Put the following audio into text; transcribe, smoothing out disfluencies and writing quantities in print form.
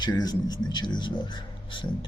Через низ, не через верх. Все.